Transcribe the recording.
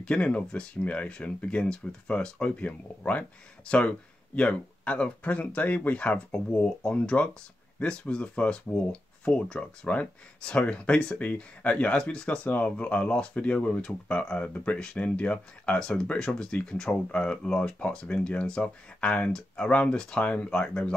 Beginning of this humiliation begins with the first Opium War, right? So, you know, at the present day, we have a war on drugs. This was the first war for drugs, right? So basically, you know, as we discussed in our last video where we talked about the British in India, so the British obviously controlled large parts of India and stuff. And around this time, like there was